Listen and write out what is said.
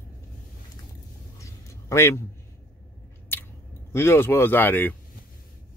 I mean, you know as well as I do.